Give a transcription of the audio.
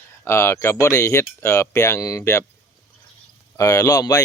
ก็บ่ได้เฮ็ดแปลงแบบล้อมไว้